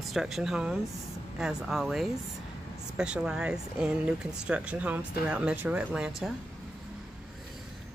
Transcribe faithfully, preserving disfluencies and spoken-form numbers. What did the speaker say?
Construction homes, as always, specialize in new construction homes throughout Metro Atlanta.